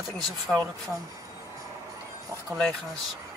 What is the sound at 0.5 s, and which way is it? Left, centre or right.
Speech, right.